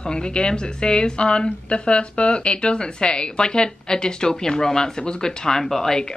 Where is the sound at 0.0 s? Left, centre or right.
Left.